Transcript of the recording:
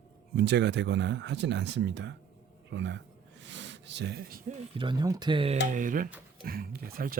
문제가 되거나 하진 않습니다. 그러나 이제 이런 형태를 살짝.